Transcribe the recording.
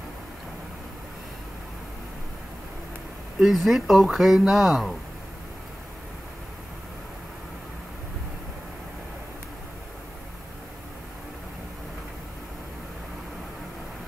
Is it okay now?